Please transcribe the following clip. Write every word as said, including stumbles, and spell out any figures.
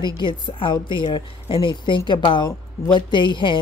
Gets out there and they think about what they have.